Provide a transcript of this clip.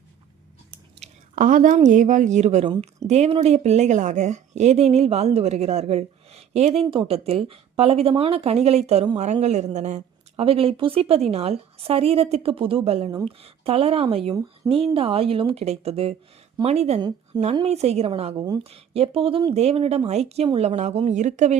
ஆதாம் ஏவாள் இருவரும் தேவனுடைய பிள்ளைகளாக ஏதேனில் வாழ்ந்து வருகிறார்கள். ஏதேன் தோட்டத்தில் பலவிதமான கனிகளை தரும் மரங்கள் இருந்தன. அவைகளை புசிப்பதினால் சரீரத்திற்கு புது பலனும் தளராமையும் நீண்ட ஆயுளும் கிடைத்தது. மனிதன் நன்மை செய்கிறவனாகவும் எப்போதும் தேவனிடம் ஐக்கியம் உள்ளவனாகவும் இருக்க.